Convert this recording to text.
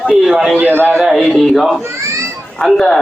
வணங்கியதாக ஐதீகம். அந்த